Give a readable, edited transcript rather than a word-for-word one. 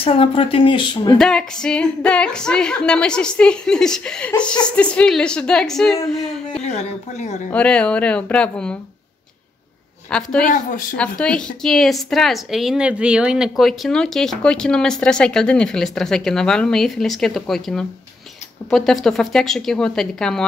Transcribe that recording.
Ξαναπροτιμήσουμε. Εντάξει, εντάξει, να με συστήνεις στις φίλες σου, εντάξει. Ναι. Πολύ ωραίο, πολύ ωραίο. Ωραίο, ωραίο, μπράβο μου. Αυτό έχει και στρας, είναι δύο, είναι κόκκινο και έχει κόκκινο με στρασάκι. Αλλά δεν ήθελε στρασάκι να βάλουμε, ήθελε και το κόκκινο. Οπότε αυτό θα φτιάξω και εγώ τα δικά μου.